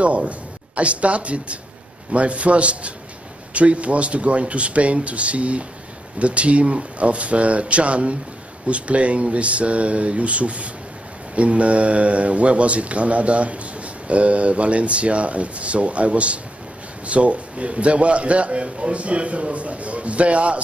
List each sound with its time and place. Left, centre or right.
0.0 s speech: right